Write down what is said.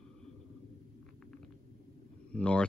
North.